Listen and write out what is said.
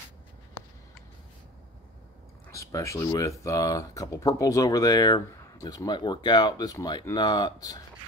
Especially with a couple purples over there. This might work out. This might not.